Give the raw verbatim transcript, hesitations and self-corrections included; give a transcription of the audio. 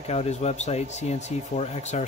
Check out his website, C N C four X R.